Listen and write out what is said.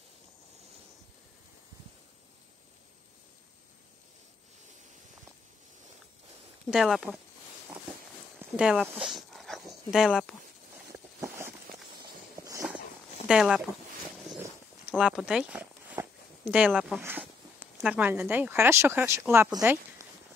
Дай лапу. Дай лапу. Дай лапу. Дай лапу. Лапу дай. Дай лапу. Нормально дай. Хорошо, хорошо. Лапу дай.